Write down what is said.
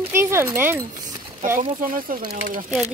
These are mints. ¿A cómo son estas, doña Olga? Yeah.